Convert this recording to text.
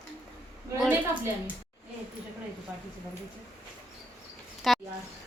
वेळ नाही कापली आम्ही. ए, तुझ्याकडे येतो पाठीचं बघ. काय? यार.